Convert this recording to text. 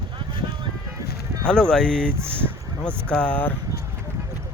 Hello guys, नमस्कार.